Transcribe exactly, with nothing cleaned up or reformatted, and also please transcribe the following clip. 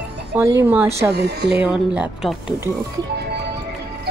Only Masha will play on laptop today, okay?